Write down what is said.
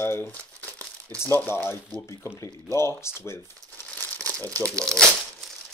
So it's not that I would be completely lost with a job lot of.